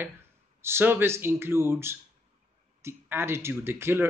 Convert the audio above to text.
Service includes the attitude, the killer.